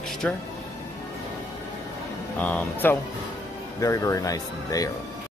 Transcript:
Texture. So, very, very nice there.